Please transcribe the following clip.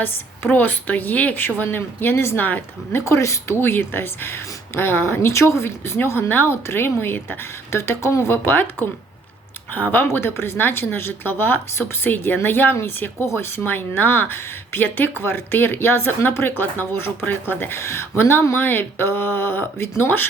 Просто є, якщо ви ним, я не знаю, там, не користуєтесь, нічого з нього не отримуєте, то в такому випадку вам буде призначена житлова субсидія, наявність якогось майна, п'яти квартир. Я, наприклад, навожу приклади. Вона має відношення.